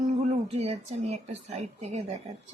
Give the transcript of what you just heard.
গুলো উঠে যাচ্ছে, আমি একটা সাইড থেকে দেখাচ্ছি।